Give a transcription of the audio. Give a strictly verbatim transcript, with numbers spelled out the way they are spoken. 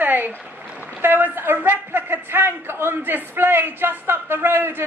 There was a replica tank on display just up the road.